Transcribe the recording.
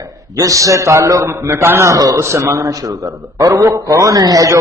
जिससे ताल्लुक मिटाना हो उससे मांगना शुरू कर दो। और वो कौन है जो